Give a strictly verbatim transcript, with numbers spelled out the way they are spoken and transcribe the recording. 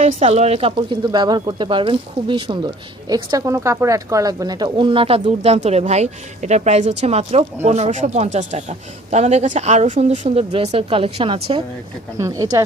সালোয়ারের কাপড় কিন্তু ব্যবহার করতে পারবেন, খুবই সুন্দর। এক্সট্রা কোনো কাপড় অ্যাড করা লাগবে না। এটা ওড়নাটা দুর্দান্ত রে ভাই। এটার প্রাইস হচ্ছে মাত্র পনেরোশো পঞ্চাশ টাকা। তো আমাদের কাছে আরও সুন্দর সুন্দর ড্রেসের কালেকশন আছে। হুম, এটা।